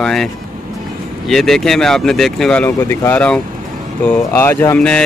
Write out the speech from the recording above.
आए। ये देखें, मैं आपने देखने वालों को दिखा रहा हूँ। तो आज हमने